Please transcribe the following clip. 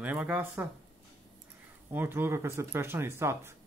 Nema gasa. Onog trenutka kad se peščani sat.